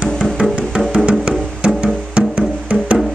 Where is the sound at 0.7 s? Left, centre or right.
Right.